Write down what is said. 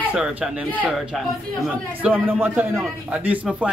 Search and dem search and so mi nuh matter, yuh know. A this mi find.